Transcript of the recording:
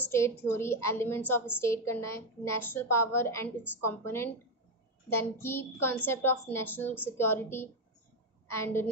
State theory, elements of state करना है, national power and its component, then key concept of national security and.